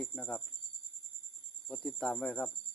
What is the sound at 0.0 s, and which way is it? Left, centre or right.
Speech, centre.